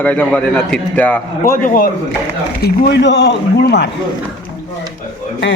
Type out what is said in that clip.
লাগাইতাম পারি না, তিত্তা। ও দেখো, ইগু হইল গুড়মার।